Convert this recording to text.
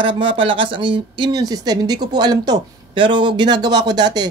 Mapalakas ang immune system. Hindi ko po alam to. Pero ginagawa ko dati.